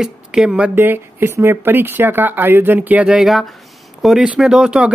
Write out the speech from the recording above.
के मध्य इसमें परीक्षा का आयोजन किया जाएगा। और इसमें दोस्तों।